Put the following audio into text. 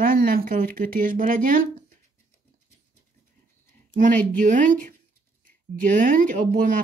Nem kell, hogy kötésbe legyen. Van egy gyöngy, abból már.